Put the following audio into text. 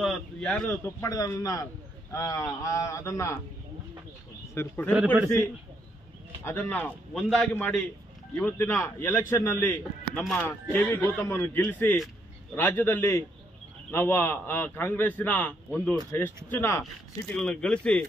ಯಾರು ತಪ್ಪು ಮಾಡಿದ ಅದನ್ನ ಸರಿಪಡಿಸಿ ಅದನ್ನ ಒಂದಾಗಿ ಮಾಡಿ ಇವತ್ತಿನ ಎಲೆಕ್ಷನ್ನಲ್ಲಿ ನಮ್ಮ KV ಗೌತಮನ್ನು ಗೆಲ್ಲಿಸಿ ರಾಜ್ಯದಲ್ಲಿ ನಾವು ಕಾಂಗ್ರೆಸ್ಸಿನ ಒಂದು ಹೆಚ್ಚಿನ ಸೀಟುಗಳನ್ನು ಗಳಿಸಿ.